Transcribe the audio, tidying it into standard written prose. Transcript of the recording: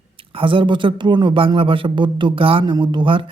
হাজার বছর পুরনো বাংলা ভাষা বৌদ্ধ গান এবং দোহার।